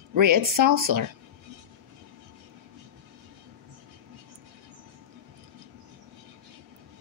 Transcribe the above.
Red Saucer.